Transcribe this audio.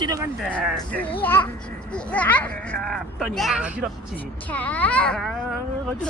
내려간다. 어떠냐, 어지럽지? 아, 어지럽.